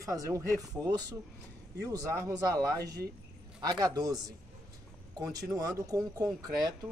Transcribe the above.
Fazer um reforço e usarmos a laje H12, continuando com o concreto.